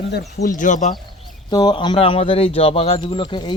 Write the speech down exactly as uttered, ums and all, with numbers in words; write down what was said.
সুন্দর ফুল জবা। তো আমরা আমাদের এই জবা গাছগুলোকে এই।